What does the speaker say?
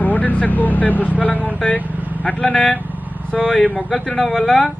Proteins ఎక్కువ ఉంటాయి, పుష్కలంగా ఉంటాయి. అట్లనే సో ఈ మొగ్గలు తినడం వల్ల.